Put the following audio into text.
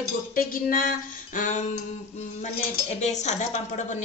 ଗୋଟେ ଗିନା ମାନେ ଏବେ ସାଧା ପାମ୍ପଡ଼ ବନେଇ।